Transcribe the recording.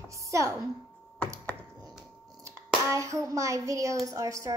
So, I hope my videos are starting.